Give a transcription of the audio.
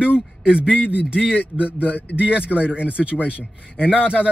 Do is be the de-escalator in the situation. And 9 times out